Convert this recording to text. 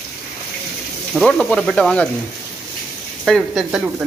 ரோட்டில் போகிற பெட்டை வாங்காதீங்க. தள்ளி விட்டு, தள்ளி விட்டு, தள்ளி.